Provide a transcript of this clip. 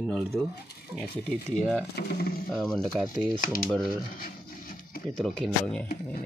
Itu ya, jadi dia mendekati sumber petrogenolnya. Ini.